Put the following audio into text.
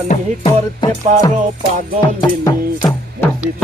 করতে পারো পাগলিনী।